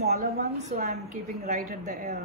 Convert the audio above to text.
Smaller one, so I'm keeping right at the